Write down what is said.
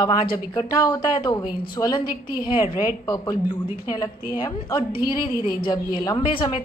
वहाँ जब इकट्ठा होता है तो when swollen दिखती है, red, purple, blue दिखने लगती है और धीरे धीरे जब ये लंबे समय